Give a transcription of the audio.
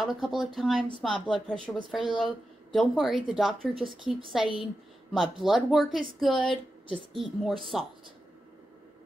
A couple of times. My blood pressure was fairly low. Don't worry, the doctor just keeps saying my blood work is good. Just eat more salt.